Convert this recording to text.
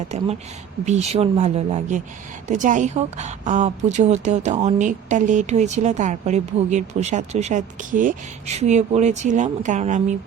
আমার ভীষণ ভালো লাগে। তো যাই হোক, পুজো হতে হতে অনেকটা লেট হয়েছিল। তারপরে ভোগের প্রসাদ প্রসাদ খেয়ে শুয়ে পড়েছিলাম, কারণ আমি